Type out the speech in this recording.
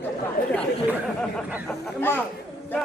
அம்மா.